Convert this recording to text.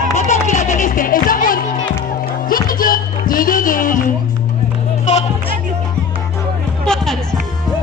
Papa claveriste eza oyo. What?